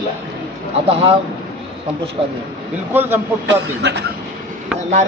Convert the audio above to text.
आता हा संपुष्टात येईल. बिलकुल संपुष्टात येईल.